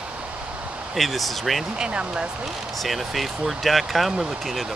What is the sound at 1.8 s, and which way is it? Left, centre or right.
Speech, right.